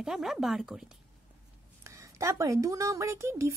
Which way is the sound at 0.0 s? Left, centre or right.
Centre.